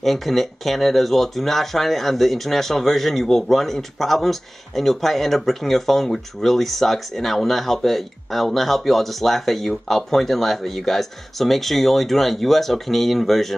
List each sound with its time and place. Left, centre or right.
0.0 s speech: centre